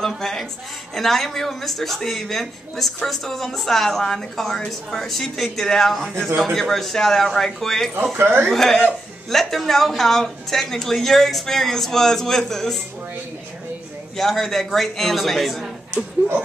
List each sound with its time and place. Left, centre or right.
0.2 s a sound: centre
0.9 s a woman's voice: centre
8.2 s speech: right
8.5 s speech: centre
14.1 s a woman's voice: centre